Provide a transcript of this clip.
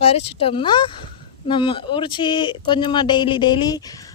பறிச்சிட்டோம்னா நம்ம உரிச்சி கொஞ்சமாக daily daily.